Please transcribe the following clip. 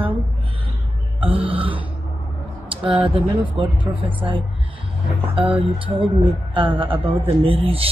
The man of God prophesied. He told me about the marriage.